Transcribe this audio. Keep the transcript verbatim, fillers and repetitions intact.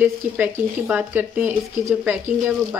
इसकी पैकिंग की बात करते हैं। इसकी जो पैकिंग है वो।